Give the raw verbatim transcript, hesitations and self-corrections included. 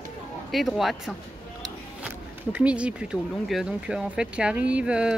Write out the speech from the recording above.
Et droite. Donc midi plutôt, donc, donc en fait qui arrive.